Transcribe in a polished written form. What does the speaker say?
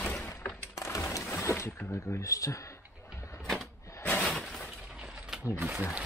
Coś ciekawego jeszcze? Nie widzę.